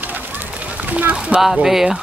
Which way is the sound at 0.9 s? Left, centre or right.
Right.